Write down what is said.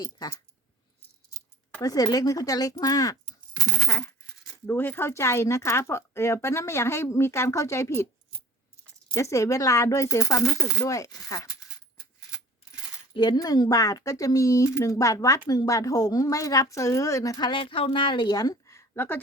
ค่ะ เพราะเศษเล็กนี่เขาจะเล็กมากนะคะ ดูให้เข้าใจนะคะ เพราะป้าน้าไม่อยากให้มีการเข้าใจผิด จะเสียเวลาด้วยเสียความรู้สึกด้วยค่ะ เหรียญ1 บาทก็จะมี1 บาทวัด1 บาทหงส์ไม่รับซื้อนะคะแลกเท่าหน้าเหรียญแล้วก็